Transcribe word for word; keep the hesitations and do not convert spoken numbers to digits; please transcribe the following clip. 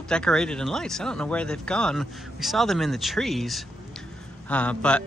Decorated in lights. I don't know where they've gone. We saw them in the trees, uh, but